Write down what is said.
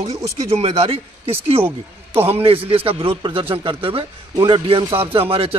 होगी, उसकी जिम्मेदारी किसकी होगी? तो हमने इसलिए इसका विरोध प्रदर्शन करते हुए उन्हें डीएम साहब से, हमारे।